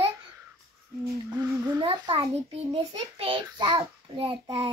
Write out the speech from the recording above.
गुनगुना पानी पीने से पेट साफ रहता है।